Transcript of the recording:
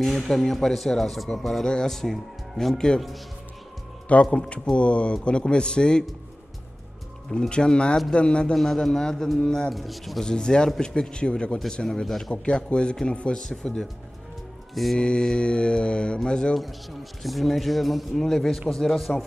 O caminho aparecerá, só que a parada é assim. Mesmo que, tipo, quando eu comecei, não tinha nada, nada, nada, nada, nada. Tipo assim, zero perspectiva de acontecer, na verdade. Qualquer coisa que não fosse se fuder. Mas eu simplesmente não levei isso em consideração.